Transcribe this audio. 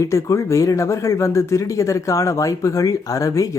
வீட்டுக்குள் வேறு நபர்கள் வந்து திருடியதற்கான வாய்ப்புகள் அறவே.